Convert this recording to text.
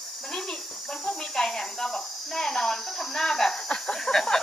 วันนี้มีวันพุธมีไก่แหมก็บอกแน่นอนก็ทำหน้าแบบ